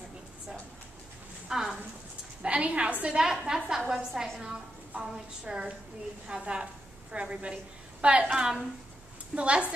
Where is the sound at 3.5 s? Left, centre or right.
Centre.